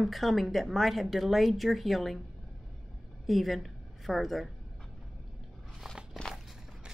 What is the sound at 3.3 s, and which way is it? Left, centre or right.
A woman's voice, centre.